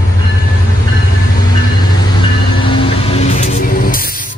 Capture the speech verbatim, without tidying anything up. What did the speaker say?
(no speech)